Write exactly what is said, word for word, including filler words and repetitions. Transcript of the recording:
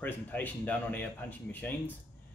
Presentation done on our punching machines.